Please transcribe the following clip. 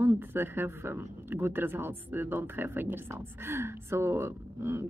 Have good results, don't have any results. So.